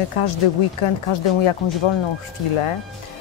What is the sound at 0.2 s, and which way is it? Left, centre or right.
Speech, left.